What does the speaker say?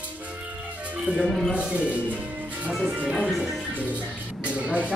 Digamos, más esperanzas de lograr.